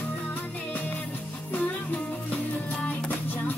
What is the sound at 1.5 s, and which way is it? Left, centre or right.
Music, left.